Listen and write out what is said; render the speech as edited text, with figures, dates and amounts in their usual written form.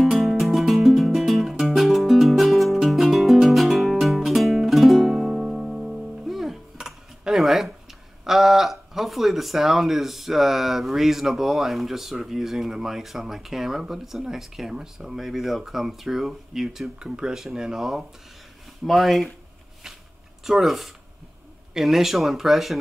Yeah. Anyway, hopefully the sound is reasonable. I'm just sort of using the mics on my camera, but it's a nice camera, so maybe they'll come through, YouTube compression and all. My sort of initial impression